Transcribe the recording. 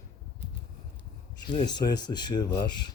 Şurada SOS ışığı var.